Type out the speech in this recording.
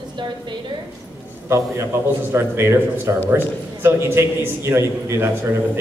Is Darth Vader? Yeah, Bubbles is Darth Vader from Star Wars. So you take these, you know, you can do that sort of a thing.